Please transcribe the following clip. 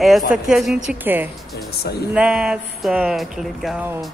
Essa que a gente quer. Essa aí. Nessa, que legal.